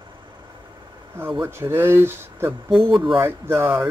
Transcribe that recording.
Which it is. The baud rate though